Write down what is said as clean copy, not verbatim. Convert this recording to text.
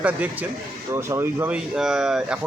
দেখছেন। তো স্বাভাবিকভাবেই এখন।